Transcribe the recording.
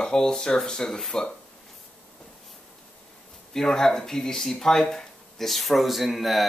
The whole surface of the foot. If you don't have the PVC pipe, this frozen